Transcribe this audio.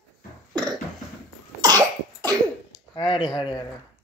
Hare Hare Hare.